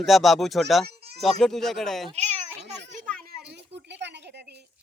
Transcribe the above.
त्या बाबू छोटा चॉकलेट तुझ्याकडे आहे. कुठली पानं घेतात ही?